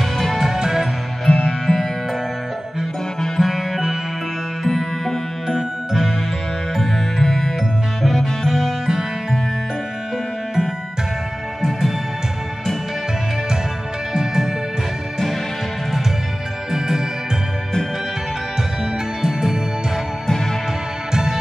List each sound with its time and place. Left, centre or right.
0.6 s music: centre
1.2 s music: centre
3.3 s music: centre
4.6 s music: centre
5.6 s music: centre
7.2 s music: centre
14.1 s music: centre
16.7 s music: centre
19.2 s music: centre
21.1 s music: right